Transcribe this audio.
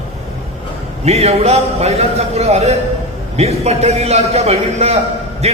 मी एवढा महिलांचा पुरं, अरे मीच पट्ट्यानी लाडक्या बहिणींना.